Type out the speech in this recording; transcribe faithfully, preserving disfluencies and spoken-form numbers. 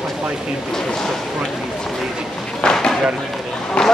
My bike in because the front needs leaning. Got it.